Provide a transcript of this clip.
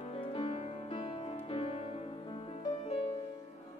(no speech)